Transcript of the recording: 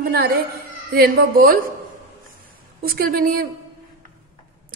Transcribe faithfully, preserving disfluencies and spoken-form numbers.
बना रहे rainbow ball. उसके लिए मैंने।